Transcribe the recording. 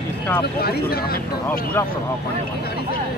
इसका बहुत दूरगामी प्रभाव, बुरा प्रभाव पड़ने वाला है।